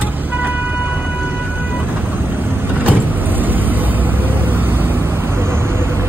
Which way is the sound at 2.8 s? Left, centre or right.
Right.